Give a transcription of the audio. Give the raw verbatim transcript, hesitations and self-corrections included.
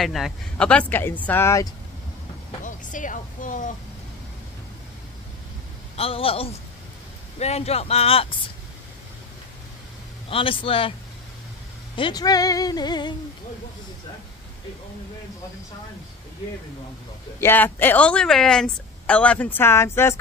Now. I best get inside. Look, see it out floor. All the little raindrop marks. Honestly, it's raining. What did it say? It only rains eleven times a year in Lanzarote. Yeah, it only rains eleven times. There's